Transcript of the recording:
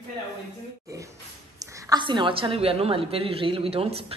As in our channel, we are normally very real. We don't.